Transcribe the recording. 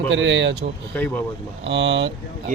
કરી રહ્યા છો? કઈ બાબતમાં?